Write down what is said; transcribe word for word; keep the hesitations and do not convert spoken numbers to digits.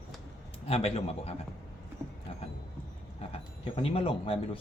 อ่าใบที่ลงมาบวกห้าพัน ห้าพัน ห้าพันเทคคนนี้เมื่อลง van เป็น